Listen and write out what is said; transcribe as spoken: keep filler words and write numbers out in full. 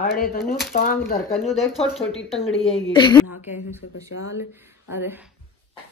अरे तो न्यू टांग धर कर न्यू देख, छोटी छोटी टंगड़ी आएगी। नहा के आई हूँ इसका कशाल। अरे।